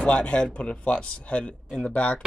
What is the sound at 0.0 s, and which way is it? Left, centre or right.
Speech, left.